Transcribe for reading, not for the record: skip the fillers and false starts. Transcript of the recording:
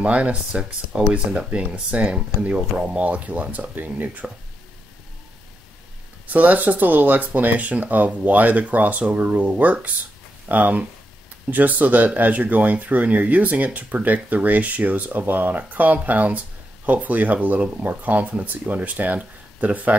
Minus 6 always end up being the same, and the overall molecule ends up being neutral. So that's just a little explanation of why the crossover rule works, just so that as you're going through and you're using it to predict the ratios of ionic compounds, hopefully you have a little bit more confidence that you understand that